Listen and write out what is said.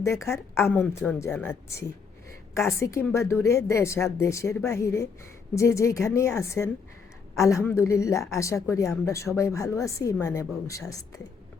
দেখার আমন্ত্রণ জানাচ্ছি। কাছে কিংবা দূরে, দেশ আর দেশের বাহিরে যে যেখানেই আছেন, আলহামদুলিল্লাহ, আশা করি আমরা সবাই ভালো আছি ইমান এবং স্বাস্থ্যে।